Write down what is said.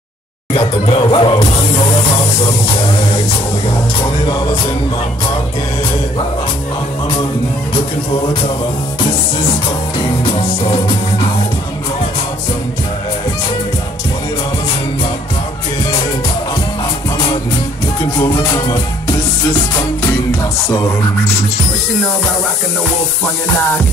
Got the Velcro. I'm gonna pop some tags. Only got $20 in my pocket. I'm hunting, looking for a come up. This is fucking awesome. I'm gonna pop some tags. Only got $20 in my pocket. I'm hunting, looking for a come up. This is fucking awesome. What you know about rocking the wolf on your knock?